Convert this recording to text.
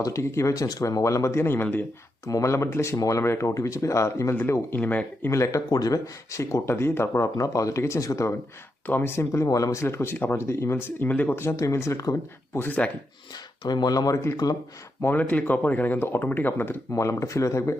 পাসওয়ার্ডটিকে কীভাবে চেঞ্জ করবেন, mobile number দিয়ে না ইমেল দিয়ে? তো মোবাইল নাম্বার দিলে সেই মোবাইল নাম্বারে একটা ওটিপি যাবে, আর ইমেল দিলে ইমেলে একটা কোড যাবে, সেই কোডটা দিয়ে তারপর আপনারা পাসওয়ার্ডটিকে চেঞ্জ করতে পারবেন। তো আমি simply mobile number select করছি। আপনারা যদি ইমেল দিয়ে করতে চান তো ইমেল সিলেক্ট করবেন, প্রসেস একই। তো আমি মোবাইল নাম্বারে ক্লিক করলাম। মোবাইল ক্লিক করার পর এখানে কিন্তু অটোমেটিক আপনাদের মোবাইল নাম্বারটা ফিল হয়ে থাকবে।